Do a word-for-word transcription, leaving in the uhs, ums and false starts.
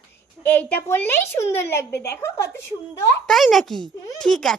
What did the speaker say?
এইটা পরলেই সুন্দর লাগবে, দেখো কত সুন্দর। তাই নাকি? ঠিক আছে।